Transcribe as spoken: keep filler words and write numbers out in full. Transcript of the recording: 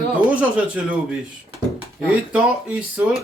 Dużo rzeczy lubisz. I to, i sól.